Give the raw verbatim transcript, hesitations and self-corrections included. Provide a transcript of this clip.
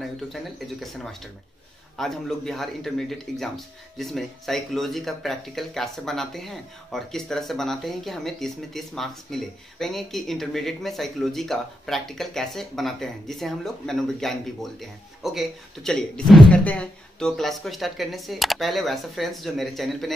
YouTube channel education master में। आज हम लोग बिहार इंटरमीडिएट एग्जाम्स जिसमें साइकोलॉजी का प्रैक्टिकल कैसे बनाते हैं और किस तरह से बनाते हैं कि हमें तीस में तीस मार्क्स मिले, कहेंगे कि इंटरमीडिएट में साइकोलॉजी का प्रैक्टिकल कैसे बनाते हैं, जिसे हम लोग मनोविज्ञान भी बोलते हैं। ओके, तो चलिए डिस्कस करते हैं। तो क्लास को स्टार्ट करने से पहले वैसे फ्रेंड्स जो मेरे चैनल पर